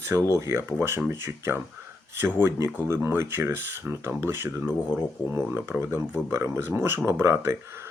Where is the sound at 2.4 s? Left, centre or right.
Right.